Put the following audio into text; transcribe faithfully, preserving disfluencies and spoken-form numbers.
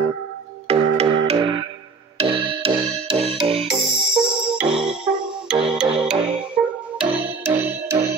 (no speech)